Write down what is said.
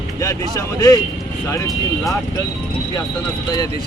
या देशामध्ये 3.5 लाख टन भुकी असताना सुद्धा या देशात.